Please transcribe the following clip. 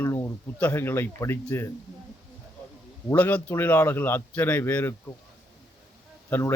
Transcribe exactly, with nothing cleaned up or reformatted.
நூறு புத்தகங்களை படித்து உலகத் தொழிலாளர்கள் அத்தனை பேருக்கும் தன்னுடைய.